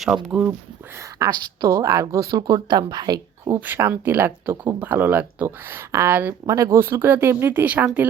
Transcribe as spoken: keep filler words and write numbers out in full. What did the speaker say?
সবগুলো আসতো আর গোসল করতাম ভাই, খুব শান্তি লাগতো, খুব ভালো লাগতো। আর মানে গোসল করে তো এমনিতেই শান্তি।